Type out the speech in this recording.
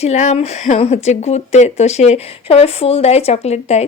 ছিলাম হচ্ছে ঘুরতে, তো সে সবাই ফুল দেয়, চকলেট দেয়।